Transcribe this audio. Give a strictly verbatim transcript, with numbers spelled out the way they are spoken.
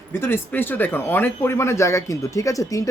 ভিতরে স্পেসটা দেখুন, অনেক পরিমাণে জায়গা কিন্তু, ঠিক আছে? তিনটা।